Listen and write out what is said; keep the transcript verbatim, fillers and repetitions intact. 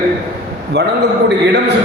வணங்கக்கூடிய இடம்.